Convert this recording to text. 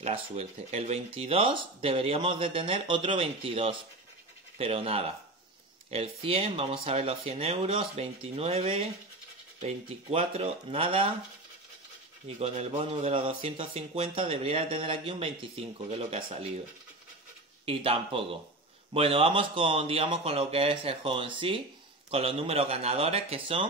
La suerte. El 22, deberíamos de tener otro 22, pero nada. El 100, vamos a ver los 100 euros, 29, 24, nada. Y con el bonus de los 250 debería de tener aquí un 25, que es lo que ha salido. Y tampoco. Bueno, vamos con, digamos, con lo que es el juego en sí, con los números ganadores que son.